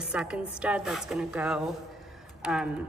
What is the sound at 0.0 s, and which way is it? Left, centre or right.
A woman's voice, centre.